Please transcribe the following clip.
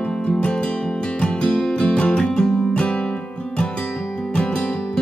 (no speech)